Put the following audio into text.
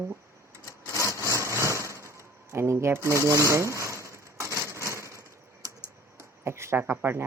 એની gap medium રહે. Extra કાપડને.